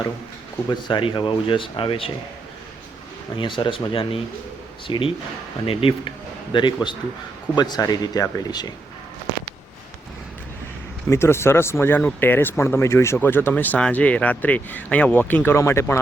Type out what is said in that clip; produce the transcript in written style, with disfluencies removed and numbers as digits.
ખૂબ જ સારી હવા ઉજાસ આવે છે. અહીંયા સરસ મજાની સીડી અને લિફ્ટ, દરેક વસ્તુ ખૂબ જ સારી રીતે આપેલી છે. મિત્રો, સરસ મજાનું ટેરેસ પણ તમે જોઈ શકો છો. તમે સાંજે, રાત્રે અહીંયા વોકિંગ કરવા માટે પણ.